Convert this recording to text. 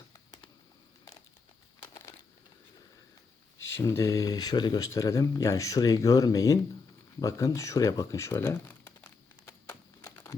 Şimdi şöyle gösterelim. Yani şurayı görmeyin. Bakın şuraya bakın şöyle.